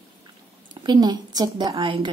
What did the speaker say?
പിന്നെ check the angle.